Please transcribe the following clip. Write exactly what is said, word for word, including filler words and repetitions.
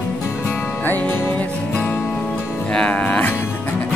Ais. Nah.